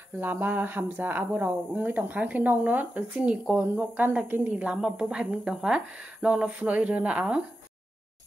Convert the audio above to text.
Lama hamja abo rok wngwi tongkha, hwnkhe nokno chini nok ganda gindi lama bo bahai wngwi tongkha, nokno phunugwi rwno ang.